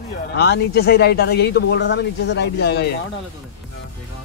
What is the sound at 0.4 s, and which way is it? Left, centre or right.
Speech, left.